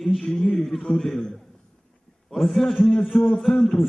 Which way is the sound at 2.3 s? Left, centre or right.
Centre.